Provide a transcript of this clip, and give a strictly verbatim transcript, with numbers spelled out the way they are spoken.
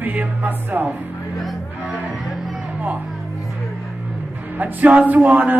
Being myself. Come on. I just wanna.